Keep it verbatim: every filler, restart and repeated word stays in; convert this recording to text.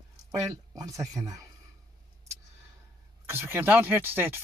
Well, one second now. Because we came down here today to